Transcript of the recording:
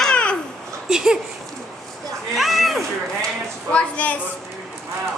Can't use your hands, Watch this. Use your mouth.